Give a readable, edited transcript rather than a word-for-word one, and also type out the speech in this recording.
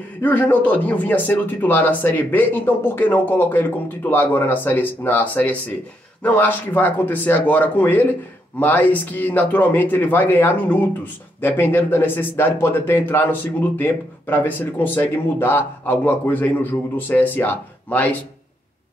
E o Júnior Todinho vinha sendo titular na Série B, então por que não colocar ele como titular agora na Série C? Não acho que vai acontecer agora com ele, mas que naturalmente ele vai ganhar minutos. Dependendo da necessidade, pode até entrar no segundo tempo para ver se ele consegue mudar alguma coisa aí no jogo do CSA. Mas